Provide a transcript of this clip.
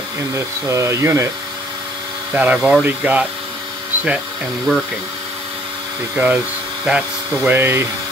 In this unit that I've already got set and working, because that's the way